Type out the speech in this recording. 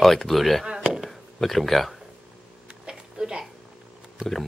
I like the blue jay. Look at him go. Look at the blue jay. Look at him.